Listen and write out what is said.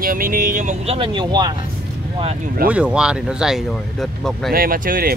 Mini nhưng mà cũng rất là nhiều hoa. Hoa nhiều lắm. Ôi giời, hoa thì nó dày rồi, đợt mộc này. Này mà chơi để.